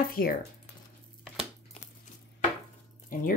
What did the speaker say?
Here. And you're